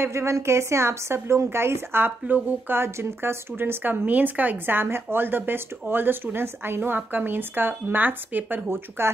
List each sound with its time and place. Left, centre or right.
0.0 s speech: right